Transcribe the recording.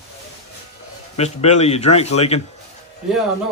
Mr. Billy, your drink's leaking. Yeah, I know.